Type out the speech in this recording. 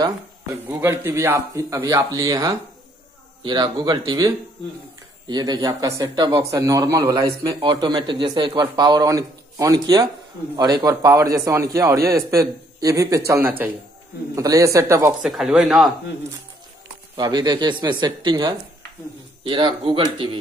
Google TV आप अभी आप लिए हैं, ये रहा गूगल टीवी। ये देखिए आपका set top box है नॉर्मल वाला, इसमें ऑटोमेटिक जैसे एक बार पावर ऑन किया और एक बार पावर जैसे ऑन किया और ये इस पे ये भी पे चलना चाहिए, मतलब ये set top box से खाली वही ना। तो अभी देखिए इसमें सेटिंग है, ये रहा गूगल टीवी।